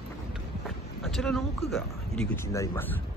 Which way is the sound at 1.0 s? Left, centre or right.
Centre.